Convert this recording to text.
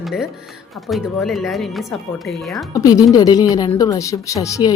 അപ്പോൾ ഇതുപോലെ എല്ലാവരും ഇനി സപ്പോർട്ട് ചെയ്യുക. അപ്പോൾ ഇതിന്റെ ഇടയിൽ ഞാൻ 2 പ്രാവശ്യം ശശി.